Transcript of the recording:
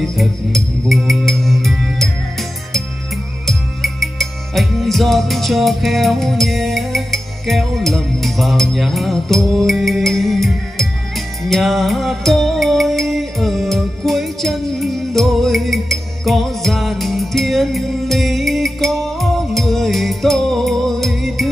Thật buồn. Anh rót cho khéo nhé, kéo lầm vào nhà tôi. Nhà tôi ở cuối chân đồi, có giàn thiên lý, có người tôi.